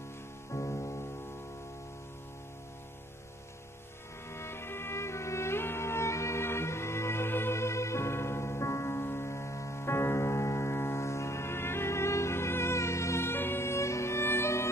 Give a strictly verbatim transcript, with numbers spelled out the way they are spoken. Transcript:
(no speech)